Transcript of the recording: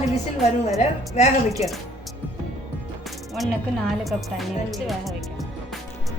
Whistle வரும் வரை வேக வைக்கணும். 1க்கு 4 கப் தண்ணி வச்சு வேக வைக்கணும்.